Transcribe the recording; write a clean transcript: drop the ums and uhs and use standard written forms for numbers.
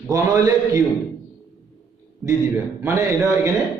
ঘন হলে কিউব দিয়ে দিবে, মানে এটা এখানে।